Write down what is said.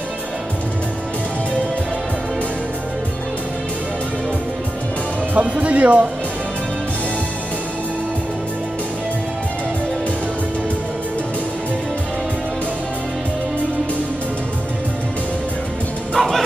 かぶせてきよ。